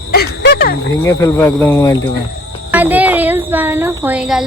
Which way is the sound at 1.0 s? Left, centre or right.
Centre.